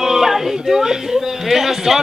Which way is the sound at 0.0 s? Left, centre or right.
Centre.